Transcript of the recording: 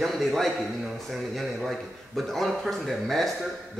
Young, they like it, you know what I'm saying? Young, they like it. But the only person that mastered the